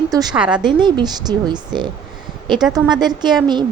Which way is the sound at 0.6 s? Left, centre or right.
Centre.